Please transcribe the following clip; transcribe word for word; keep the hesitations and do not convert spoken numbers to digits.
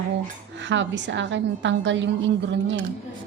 Habi sa akin, tanggal yung ingrown niya eh.